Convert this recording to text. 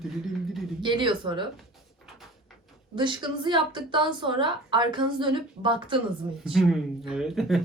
Geliyor soru. Dışkınızı yaptıktan sonra arkanızı dönüp baktınız mı hiç? Evet.